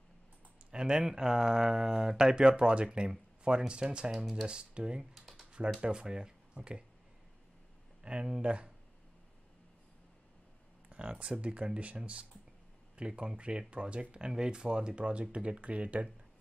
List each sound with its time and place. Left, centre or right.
0.7 s speech: right
5.1 s typing: centre
5.8 s speech: right
8.0 s speech: right
10.9 s speech: right
14.1 s speech: right